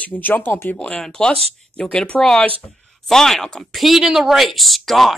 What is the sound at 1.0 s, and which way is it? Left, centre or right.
Speech, centre.